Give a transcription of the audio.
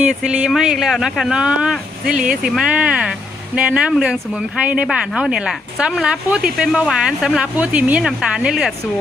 สิริมาอีกแล้วนะคะเนาะสิริสิมา แนะนำเรื่องสมุนไพรในบ้านเฮาเนี่ยล่ะสำหรับผู้ที่เป็นเบาหวานสำหรับผู้ที่มีน้ำตาลในเลือดสู